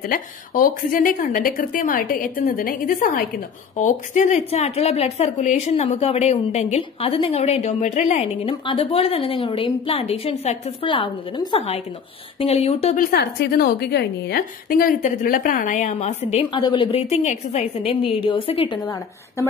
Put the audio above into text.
ഓക്സിജന്റെ കണ്ടന്റ് കൃത്യമായിട്ട് എത്തുന്നതിന് ഇത് സഹായിക്കുന്നു. ഓക്സിജൻ റിച്ച് ആയിട്ടുള്ള ബ്ലഡ് സർക്കുലേഷൻ നമുക്ക് അവിടെ ഉണ്ടെങ്കിൽ അത് നിങ്ങളുടെ എൻഡോമെട്രിയൽ ലൈനിങ്ങിനും അതുപോലെ തന്നെ നിങ്ങളുടെ ഇംപ്ലാന്റേഷൻ സക്സസ്ഫുൾ ആവുന്നതിനും സഹായിക്കുന്നു. നിങ്ങൾ യൂട്യൂബിൽ സെർച്ച് ചെയ്ത് നോക്കിക്കഴിഞ്ഞു കഴിഞ്ഞാൽ നിങ്ങൾ ഇത്തരത്തിലുള്ള പ്രാണായാമാസിന്റെയും അതുപോലെ ബ്രീത്തിങ് എക്സസൈസിന്റെയും വീഡിയോസ് കിട്ടുന്നതാണ്. നമ്മൾ